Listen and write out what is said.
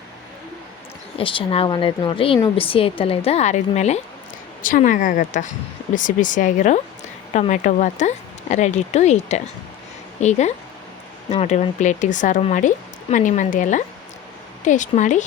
ಎಷ್ಟು ಚೆನ್ನಾಗಿ ಬಂದೈತೆ ನೋಡಿರಿ. ಇನ್ನೂ ಬಿಸಿ ಐತಲ್ಲ ಇದು, ಆರಿದ ಮೇಲೆ ಚೆನ್ನಾಗಾಗತ್ತೆ. ಬಿಸಿ ಬಿಸಿಯಾಗಿರೋ tomato bath ready to eat. ಈಗ ನೋಡಿರಿ, ಒಂದು ಪ್ಲೇಟಿಗೆ ಸರ್ವ್ ಮಾಡಿ ಮನೆ ಮಂದಿ ಎಲ್ಲ ಟೇಸ್ಟ್ ಮಾಡಿ.